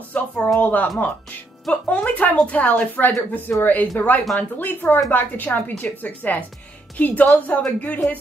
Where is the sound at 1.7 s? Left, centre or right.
Left.